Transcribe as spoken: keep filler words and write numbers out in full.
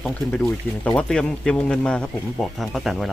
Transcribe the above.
ต้องขึ้นไปดูอีกทีนึงแต่ว่าเตรียมเตรียมวงเงินมาครับผมบอกทางป้าแตนไว้แล้ว